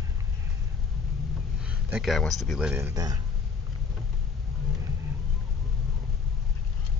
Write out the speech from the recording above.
That guy wants to be let in down.